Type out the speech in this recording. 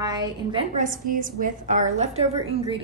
I invent recipes with our leftover ingredients.